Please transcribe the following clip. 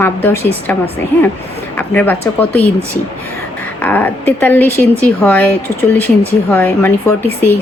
মাপ দেওয়ার সিস্টেম আছে। হ্যাঁ, আপনার বাচ্চা কত ইঞ্চি, 43 ইঞ্চি হয়, 44 ইঞ্চি হয়, মানে 46।